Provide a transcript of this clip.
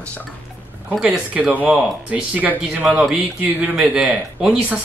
今回ですけども、石垣島の B 級グルメで鬼笹。